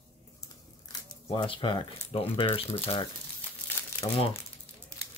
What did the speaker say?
Last pack. Don't embarrass me, pack. Come on.